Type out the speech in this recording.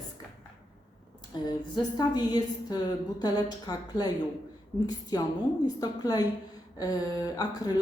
W zestawie jest buteleczka kleju Mixtionu. Jest to klej akrylowy.